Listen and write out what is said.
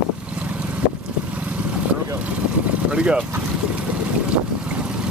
Ready to go.